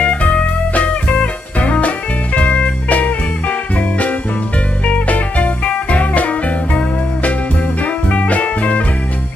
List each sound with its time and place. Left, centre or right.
0.0 s music: left
7.8 s music: left